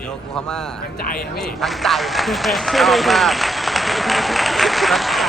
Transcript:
โยโกฮาม่า ทั้งใจอะพี่ ทั้งใจชอบมาก ทั้งใจ